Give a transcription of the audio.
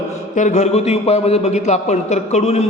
तर घरगुती उपायामध्ये बघितलं आपण तर कडुनिंब.